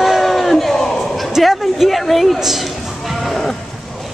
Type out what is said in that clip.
Devin can't reach.